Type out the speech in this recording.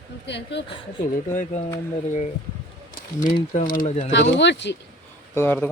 ತುಳುಟು ಮೀನ್ ಮಲ್ಲ ಜನ. ಓಡ್ಚಿ.